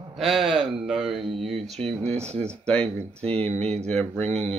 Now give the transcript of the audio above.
Hello YouTube, this is David T Media bringing